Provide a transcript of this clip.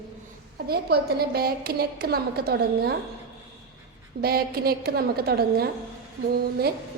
അതേപോലെ തന്നെ back neck നമുക്ക് തുടങ്ങുക. ബാക്ക് നെക്ക് നമുക്ക് തുടങ്ങുക 3.